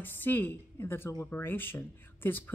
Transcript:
See in the deliberation. This.